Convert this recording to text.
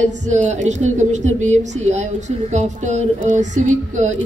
As Additional Commissioner BMC, I also look after civic.